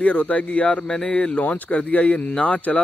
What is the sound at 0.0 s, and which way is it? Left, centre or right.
Speech, left.